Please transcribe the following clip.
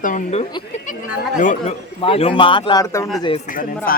ఉండు, నువ్వు మాట్లాడుతూ ఉండు, చేస్తున్నా నేను.